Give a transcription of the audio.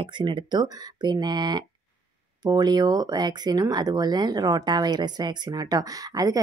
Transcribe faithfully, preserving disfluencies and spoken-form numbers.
Vaccine എടുത്തു. പിന്നെ polio വാക്സിനും അതുപോലെ റോട്ടാ വൈറസ് വാക്സിനും കേട്ടോ. അത്.